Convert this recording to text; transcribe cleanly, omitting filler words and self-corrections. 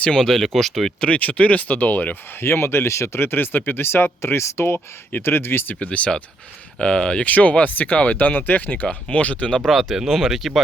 Ці моделі коштують 3400 доларів. Є моделі ще 3350, 3100 і 3250. Якщо вас цікавить дана техніка, можете набрати номер, який бачите.